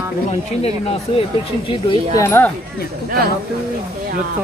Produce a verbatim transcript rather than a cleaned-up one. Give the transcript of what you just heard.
Mình chín đây nó sẽ tôi xin chỉ đuổi tiền đó. Nó cứ.